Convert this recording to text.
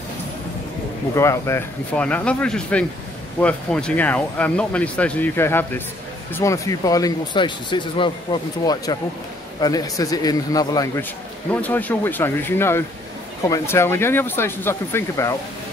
We'll go out there and find out. Another interesting thing worth pointing out, not many stations in the UK have this. This is one of few bilingual stations. It says, well, welcome to Whitechapel, and it says it in another language. I'm not entirely sure which language. You know, comment and tell me. The only other stations I can think about